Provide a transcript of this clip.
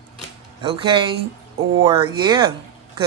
Okay? Or, yeah.